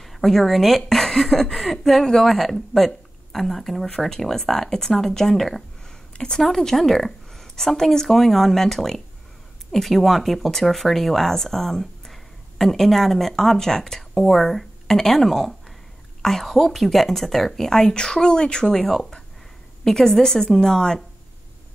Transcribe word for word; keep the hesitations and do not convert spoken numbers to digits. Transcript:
Or you're an it, then go ahead. But I'm not gonna refer to you as that. It's not a gender. It's not a gender. Something is going on mentally. If you want people to refer to you as um, an inanimate object or an animal, I hope you get into therapy. I truly, truly hope. Because this is not